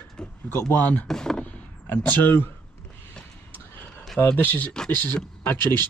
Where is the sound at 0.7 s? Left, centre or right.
Left.